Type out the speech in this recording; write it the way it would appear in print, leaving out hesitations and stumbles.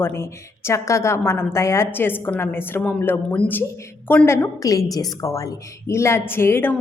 చక్కగా మనం తయారు చేసుకున్న మిశ్రమంలో ముంచి కుండను క్లీన్ చేసుకోవాలి. ఇలా చేయడం.